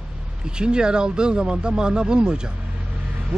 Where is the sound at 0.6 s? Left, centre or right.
Right.